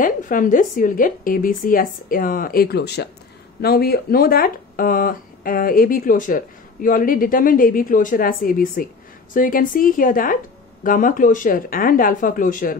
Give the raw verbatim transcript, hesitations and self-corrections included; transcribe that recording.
Then from this you will get A B C as uh, A closure. Now we know that uh, uh, A B closure, you already determined A B closure as A B C. So you can see here that gamma closure and alpha closure.